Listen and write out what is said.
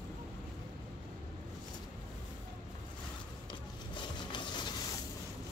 (no speech)